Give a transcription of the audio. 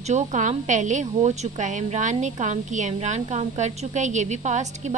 जो काम पहले हो चुका है। इमरान ने काम किया, इमरान काम कर चुका है, ये भी पास्ट की।